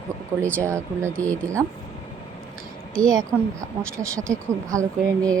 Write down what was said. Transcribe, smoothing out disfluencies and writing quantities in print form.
কলিজাগুলো দিয়ে দিলাম। দিয়ে এখন মশলার সাথে খুব ভালো করে নেড়ে।